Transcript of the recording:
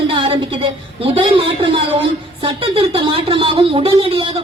ஆரம்பிக்குது. முதல் மாற்றமாகவும் சட்ட திருத்த மாற்றமாகவும் உடனடியாக.